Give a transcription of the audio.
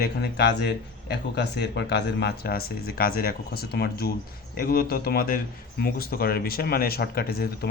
এখানে কাজের একক আছে, এরপর কাজের মাত্রা আছে, যে কাজের একক হচ্ছে তোমার জুল। এগুলো তো তোমাদের মুখস্থ করার বিষয়, মানে শর্টকাটে যেহেতু।